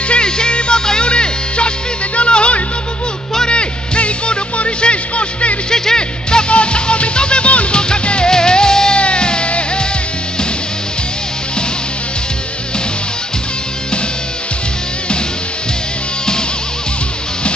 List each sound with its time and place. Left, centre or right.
0.1 s music: left
5.7 s music: left
6.5 s music: left
8.9 s music: left